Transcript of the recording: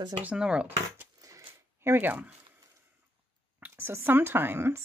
Scissors in the world. Here we go. So sometimes